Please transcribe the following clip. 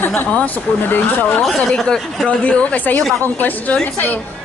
Oh, suko na din siya, oh. Sa likod. Grabe, oh. Kay sa'yo pa akong question.